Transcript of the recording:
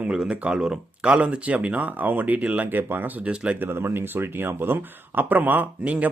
உங்களுக்கு வந்து கால் வரும். கால் வந்துச்சு அப்படின்னா அவங்க டீட்டெயிலாம் கேட்பாங்க. So just like அந்த மாதிரி நீங்கள் சொல்லிட்டீங்கன்னா போதும். அப்புறமா நீங்கள்